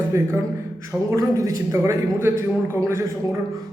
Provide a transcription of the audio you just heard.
আসবে। কারণ সংগঠন যদি চিন্তা করে, এই মুহূর্তে তৃণমূল কংগ্রেসের সংগঠন।